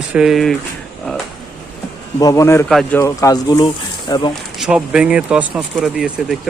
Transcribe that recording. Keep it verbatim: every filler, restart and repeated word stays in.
সেই আহ, ভবনের কার্য কাজগুলো এবং সব ভেঙে তছনছ করে দিয়েছে দেখতে।